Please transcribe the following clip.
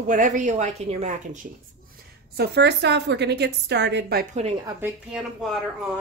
Whatever you like in your mac and cheese. So first off, we're going to get started by putting a big pan of water on.